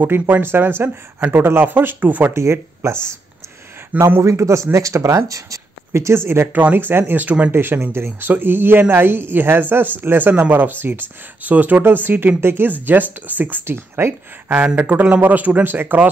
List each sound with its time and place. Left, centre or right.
0.0 s speech: right
2.3 s speech: right
4.2 s a man's voice: right
7.5 s speech: right
14.8 s a man's voice: right